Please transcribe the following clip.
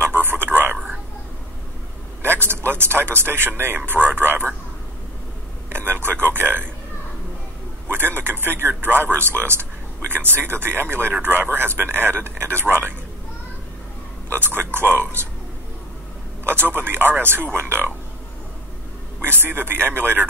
Number for the driver. Next, let's type a station name for our driver, and then click OK. Within the configured drivers list, we can see that the emulator driver has been added and is running. Let's click Close. Let's open the RSWho window. We see that the emulator